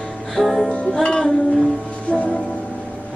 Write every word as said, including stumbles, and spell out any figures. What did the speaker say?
I love.